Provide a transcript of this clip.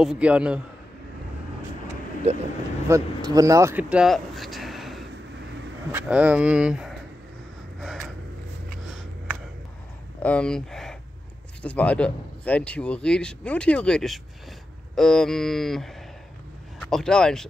Gerne drüber nachgedacht. Das war Alter rein theoretisch, nur theoretisch. Auch da ein